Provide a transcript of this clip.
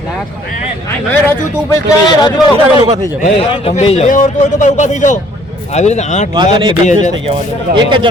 રાજુ, તું ભાઈ રાજુ. ઊભા થઈ જાઓ. ભાઈ, તમે બેહી જાઓ. બે હોય તો ભાઈ ઊભા થઈ જાઓ. આવી રીતે 8,02,000. એક જ.